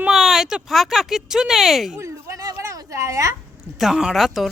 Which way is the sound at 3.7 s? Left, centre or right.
Centre.